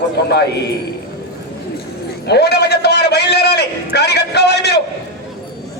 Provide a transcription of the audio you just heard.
ఉన్నాయి. మూడవ జత వారు బయలుదేరాలి, గాడి కట్టుకోవాలి మీరు.